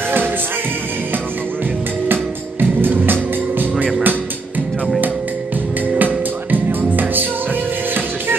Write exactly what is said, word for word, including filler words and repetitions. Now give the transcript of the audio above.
We're already married, honey. No, but we'll get married. We'll get married. Tell me. No, we've got a fiance. No, just, just, just, just.